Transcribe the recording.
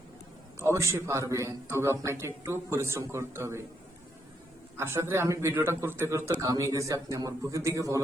অবশ্যই পারবেন, তবে আপনাকে একটু পরিশ্রম করতে হবে। আশা করি আমি ভিডিওটা করতে করতে ঘামিয়ে গেছি, আপনি আমার বুকের দিকে ফলো।